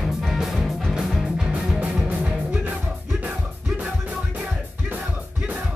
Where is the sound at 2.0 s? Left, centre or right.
Right.